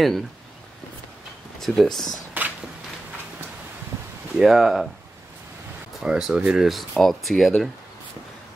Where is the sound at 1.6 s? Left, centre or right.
Centre.